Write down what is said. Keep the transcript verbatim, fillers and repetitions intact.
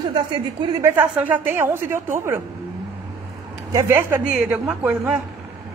Da Ceia de Cura e Libertação já tem, é onze de outubro. Que é véspera de, de alguma coisa, não é?